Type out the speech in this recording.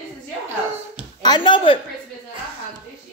This is your house. I know, but Christmas at our house this year.